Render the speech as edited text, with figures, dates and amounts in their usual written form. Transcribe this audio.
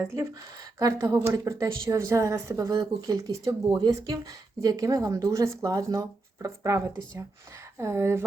Карта говорить про те, що ви взяли на себе велику кількість обов'язків, з якими вам дуже складно вправитися.